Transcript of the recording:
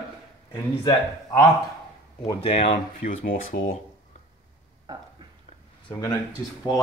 And is that up or down feels more sore? Up. So I'm gonna just follow.